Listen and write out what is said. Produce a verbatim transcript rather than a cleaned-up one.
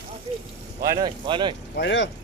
ปล่อยเลยปล่อยเลย ปล่อยเด้อ.